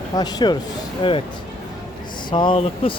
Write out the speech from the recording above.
Başlıyoruz. Evet. Sağlıklı.